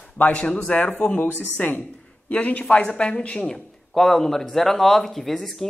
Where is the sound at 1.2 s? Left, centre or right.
Left.